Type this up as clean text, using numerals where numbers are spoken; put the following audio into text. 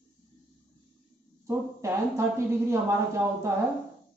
तो tan 30 degree हमारा क्या होता है?